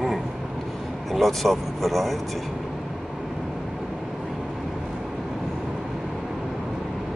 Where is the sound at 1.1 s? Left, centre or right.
Centre.